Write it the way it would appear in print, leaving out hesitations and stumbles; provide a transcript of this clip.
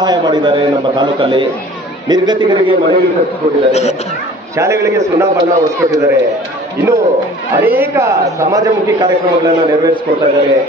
ಸಹಾಯ ಮಾಡಿದ್ದಾರೆ. ನಮ್ಮ ತಾಲೂಕಲ್ಲಿ ನಿರ್ಗತಿಕರಿಗೆ ಮನೆಗಳು ಕಟ್ಟಿಕೊಟ್ಟಿದ್ದಾರೆ, ಶಾಲೆಗಳಿಗೆ ಸುಣ್ಣ ಬಣ್ಣ ಹೊಡೆಸ್ಕೊಟ್ಟಿದ್ದಾರೆ, ಇನ್ನು ಅನೇಕ ಸಮಾಜಮುಖಿ ಕಾರ್ಯಕ್ರಮಗಳನ್ನು ನೆರವೇರಿಸಿಕೊಡ್ತಾ ಇದ್ದಾರೆ.